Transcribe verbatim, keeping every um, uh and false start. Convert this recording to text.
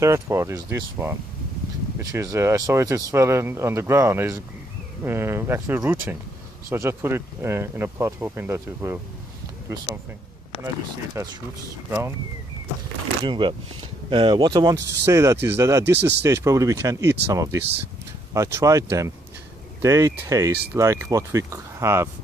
Third part is this one, which is, uh, I saw it is well in, on the ground, is uh, actually rooting. So I just put it uh, in a pot, hoping that it will do something. And as you see, it has shoots ground. It's doing well. Uh, what I wanted to say that is that at this stage probably we can eat some of this. I tried them. They taste like what we have.